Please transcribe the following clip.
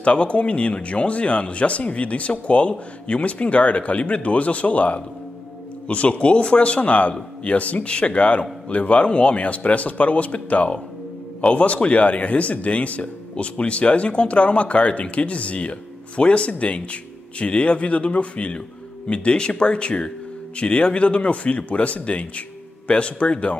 Estava com o menino de 11 anos já sem vida em seu colo e uma espingarda calibre 12 ao seu lado. O socorro foi acionado e, assim que chegaram, levaram o homem às pressas para o hospital. Ao vasculharem a residência, os policiais encontraram uma carta em que dizia: "Foi acidente, tirei a vida do meu filho, me deixe partir, tirei a vida do meu filho por acidente, peço perdão."